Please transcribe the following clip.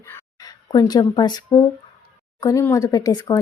కొంచెం పసుపు కొని మూత పెట్టేసుకోవాలి.